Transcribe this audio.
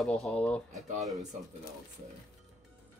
Double holo. I thought it was something else there.